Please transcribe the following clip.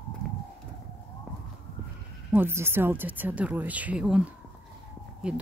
Вот здесь Алди Теодорович, и он.